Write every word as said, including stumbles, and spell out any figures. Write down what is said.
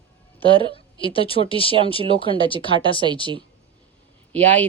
तर इथं छोटीशी आमची लोखंडाची खाट असायची. या.